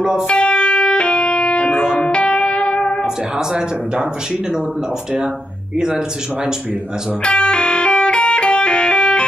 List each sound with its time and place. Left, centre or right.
0.3 s music: left
3.3 s speech: centre
5.8 s speech: centre
7.2 s music: left